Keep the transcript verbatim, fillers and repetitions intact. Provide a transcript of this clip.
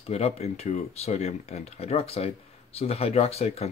Split up into sodium and hydroxide, so the hydroxide